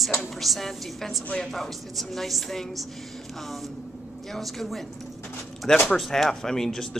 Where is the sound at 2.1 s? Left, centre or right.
Centre.